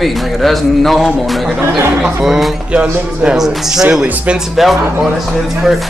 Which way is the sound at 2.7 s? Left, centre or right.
Centre.